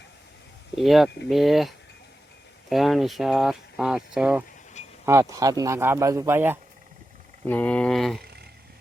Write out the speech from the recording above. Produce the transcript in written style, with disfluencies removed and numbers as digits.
1, 2, 3, 4, 5, 6, 7, 7 નાકા આ બાજુ પાયા ને.